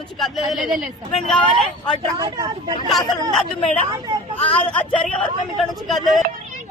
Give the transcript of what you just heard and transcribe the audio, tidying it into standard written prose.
నుంచి కదలేదు. కావాలి, ఇంకా అసలు ఉండద్దు మేడం. అది జరిగే వరకు మేము ఇక్కడ నుంచి కదలేదు.